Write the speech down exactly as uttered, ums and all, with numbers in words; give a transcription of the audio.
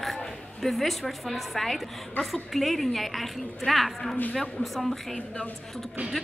Bewust werd van het feit wat voor kleding jij eigenlijk draagt en onder welke omstandigheden dat tot de productie.